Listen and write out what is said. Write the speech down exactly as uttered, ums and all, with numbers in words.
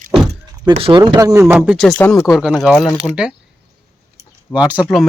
మీకు showroom track నేను పంపించేస్తాను. మీకు ఎవరికైనా కావాలనుకుంటే వాట్సాప్లో.